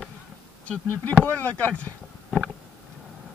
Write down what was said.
Что-то не прикольно как-то.